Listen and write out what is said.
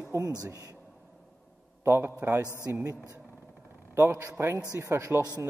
Um sich. Dort reist sie mit, dort sprengt sie verschlossene.